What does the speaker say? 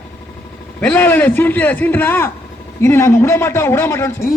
வெள்ளாள சீண்டுனா இனி நாங்க விட மாட்டோம் விட மாட்டோம்னு.